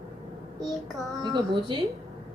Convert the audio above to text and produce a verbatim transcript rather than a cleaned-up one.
이거. 이거 뭐지?